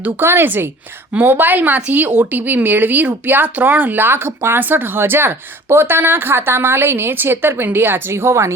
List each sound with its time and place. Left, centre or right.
0.2 s speech: right